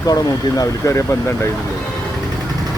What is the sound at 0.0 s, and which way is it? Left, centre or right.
Speech, left.